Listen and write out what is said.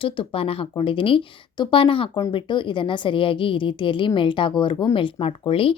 ತುಪ್ಪನ ಹಾಕ್ಕೊಂಡಿದ್ದೀನಿ. ತುಪ್ಪನ ಹಾಕ್ಕೊಂಡ್ಬಿಟ್ಟು ಇದನ್ನು ಸರಿಯಾಗಿ ಈ ರೀತಿಯಲ್ಲಿ ಮೆಲ್ಟ್ ಆಗೋವರೆಗೂ ಮೆಲ್ಟ್ ಮಾಡ್ಕೊಳ್ಳಿ.